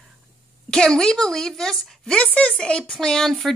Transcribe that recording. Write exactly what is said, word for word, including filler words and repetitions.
Can we believe this? This is a plan for